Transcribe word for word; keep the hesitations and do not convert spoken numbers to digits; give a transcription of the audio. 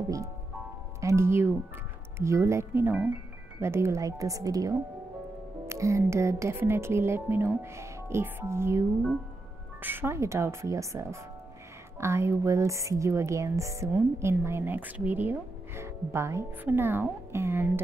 And you, you let me know whether you like this video, and uh, definitely let me know if you try it out for yourself. I will see you again soon in my next video. Bye for now, and